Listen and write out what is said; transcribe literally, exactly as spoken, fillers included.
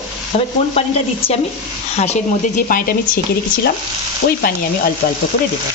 তবে কোন পানিটা দিচ্ছি আমি, হাঁসের মধ্যে যে পানিটা আমি ছেঁকে রেখেছিলাম ওই পানি আমি অল্প অল্প করে দেবো।